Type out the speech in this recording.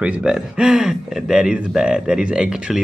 Crazy bad. That is bad. That is actually